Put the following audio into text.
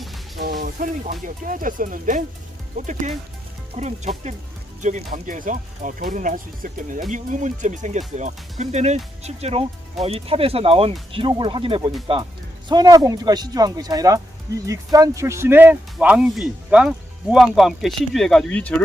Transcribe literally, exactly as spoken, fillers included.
어, 설린 관계가 깨어졌었는데 어떻게 그런 적대적인 관계에서 어, 결혼을 할 수 있었겠느냐, 여기 의문점이 생겼어요. 근데는 실제로 어, 이 탑에서 나온 기록을 확인해 보니까 선화공주가 시주한 것이 아니라 이 익산 출신의 왕비가 무왕과 함께 시주해가지고 이 절을